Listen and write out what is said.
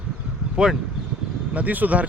पण नदी सुधार.